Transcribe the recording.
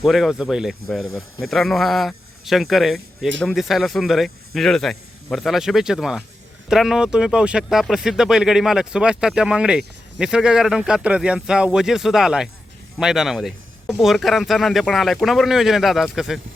कोरेगावचं बैल आहे. बरं बरं. मित्रांनो, हा शंकर आहे, एकदम दिसायला सुंदर आहे, निडळच आहे. बरं, चला, शुभेच्छा तुम्हाला. मित्रांनो, तुम्ही पाहू शकता, प्रसिद्ध बैलगाडी मालक सुभाष तात्या मांगडे, निसर्ग गार्डन कात्रज यांचा वजीर सुद्धा आलाय मैदानामध्ये. बोहरकरांचा नांद्या पण आलाय. कुणाबरोबर नियोजन आहे दादा आज कसं?